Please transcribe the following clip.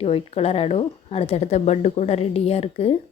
White Colorado அடுத்தடுத்த பட்டு கூட ரெடியாக இருக்குது.